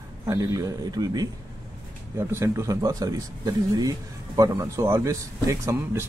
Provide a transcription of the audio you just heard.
And it will be, you have to send to for service. That is very important one. So always take some distance.